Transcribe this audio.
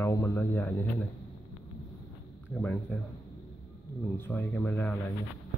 Râu mình nó dài như thế này, các bạn xem, mình xoay camera lại nha.